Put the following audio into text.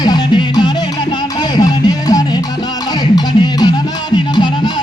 தனனே நானே நன்னா தனனே தானே நன்னா தனே தனனா தினம் தனனா.